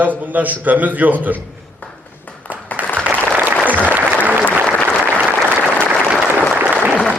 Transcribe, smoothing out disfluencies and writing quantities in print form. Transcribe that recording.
Bundan şüphemiz yoktur.